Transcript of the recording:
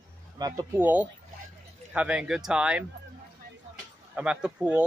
I'm at the pool, having a good time. I'm at the pool.